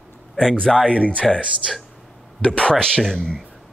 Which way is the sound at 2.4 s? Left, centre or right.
Left.